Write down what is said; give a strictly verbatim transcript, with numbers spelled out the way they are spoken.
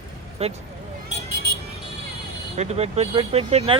పెట్టు పెట్టు పెట్టు పెట్టు పెట్టు పెట్టు పెట్టు నడు.